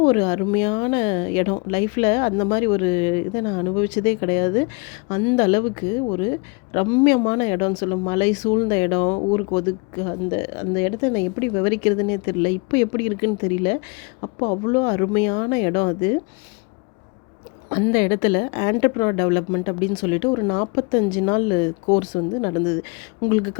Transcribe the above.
ஒரு அருமையான இடம். லைஃப்பில் அந்த மாதிரி ஒரு இதை நான் அனுபவித்ததே கிடையாது. அந்த அளவுக்கு ஒரு ரம்மியமான இடம்னு சொல்லுவோம். மலை சூழ்ந்த இடம், ஊருக்கு ஒதுக்கு அந்த அந்த இடத்த நான் எப்படி விவரிக்கிறதுனே தெரியல. இப்போ எப்படி இருக்குன்னு தெரியல. அப்போ அவ்வளோ அருமையான இடம் அது. அந்த இடத்துல ஆண்டர்ப்ரனர் டெவலப்மெண்ட் அப்படின்னு சொல்லிட்டு ஒரு 45 நாள் கோர்ஸ் வந்து நடந்தது. உங்களுக்கு.